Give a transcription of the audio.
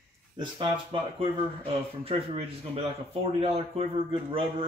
This 5-spot quiver from Trophy Ridge is going to be like a $40 quiver, good rubber.